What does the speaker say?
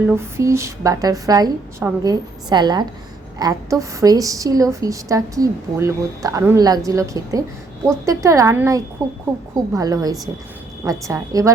হলো fish butter fry, সঙ্গে salad. এত ফ্রেশ ছিল ফিশটা, কি বলবো, দারুণ লাগছিল খেতে। প্রত্যেকটা রান্নাই খুব খুব খুব ভালো হয়েছে। আচ্ছা, এবার।